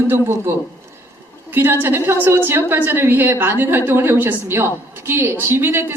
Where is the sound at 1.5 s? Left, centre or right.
Right.